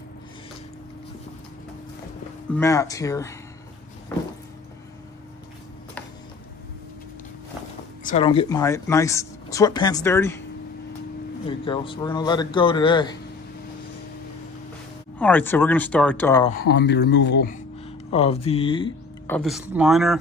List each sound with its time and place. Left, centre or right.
2.5 s speech: centre
8.0 s speech: centre
11.4 s speech: centre
15.1 s speech: centre
16.5 s speech: left
17.8 s speech: centre